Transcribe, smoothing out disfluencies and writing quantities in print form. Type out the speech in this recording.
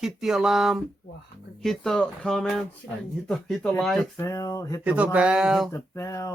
Hit the alarm, 와, hit the comment, hit the like. Hit the bell, hit the the bell. Hit the bell.